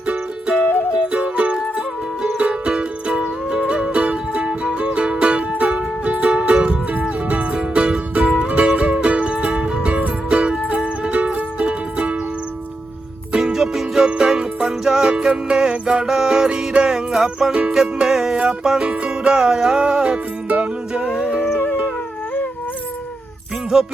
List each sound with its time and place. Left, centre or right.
0.0 s music: right
13.3 s music: centre
17.5 s music: right
17.7 s music: centre
21.4 s howl: left
23.7 s music: centre